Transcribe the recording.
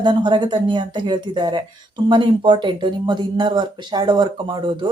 ಅದನ್ನು ಹೊರಗೆ ತನ್ನಿ ಅಂತ ಹೇಳ್ತಿದ್ದಾರೆ. ತುಂಬಾನೇ ಇಂಪಾರ್ಟೆಂಟ್ ನಿಮ್ಮದು inner work, shadow work ಮಾಡೋದು.